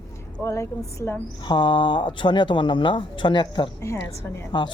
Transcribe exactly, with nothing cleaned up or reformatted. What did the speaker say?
ওয়ালাইকুম আসসালাম। হ্যাঁ, সোনিয়া তোমার নাম না? সোনিয়া আক্তার? হ্যাঁ, সোনিয়া। হ্যাঁ।